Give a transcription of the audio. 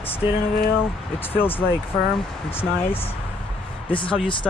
Steering wheel, it feels like firm, it's nice. This is how you start.